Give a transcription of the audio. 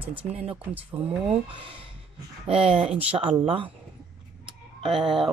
نتمنى انكم تفهموا ان شاء الله.